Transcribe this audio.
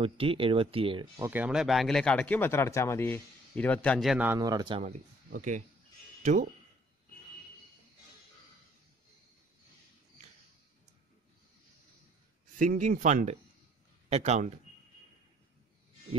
177. Okay, നമ്മൾ ബാങ്കിലേക്ക് അടയ്ക്കുമ്പോൾ എത്ര അടച്ചാൽ മതി? 25,400 അടച്ചാൽ മതി. Okay, to sinking fund account.